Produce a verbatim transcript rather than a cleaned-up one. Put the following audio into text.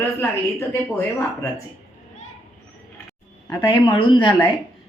गरज लागली तर ते पोहे वापरायचे. आता हे मळून झालं आहे.